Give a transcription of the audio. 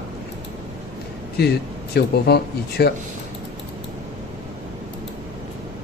第九部分乙炔。